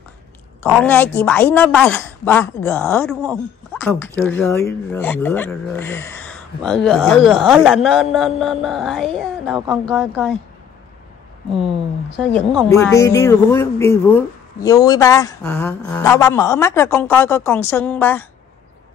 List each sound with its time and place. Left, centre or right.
0.7 s a woman's voice: centre
12.2 s a woman's voice: centre